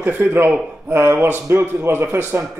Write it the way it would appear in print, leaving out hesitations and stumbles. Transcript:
Cathedral was built, it was the first